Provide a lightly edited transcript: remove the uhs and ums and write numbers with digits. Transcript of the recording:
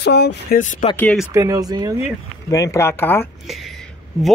Pessoal, esses para aqueles pneuzinhos ali, vem pra cá. Vou